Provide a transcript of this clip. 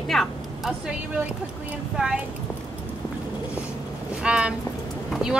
Now, I'll show you really quickly inside. You